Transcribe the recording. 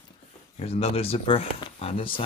Here's another zipper on this side.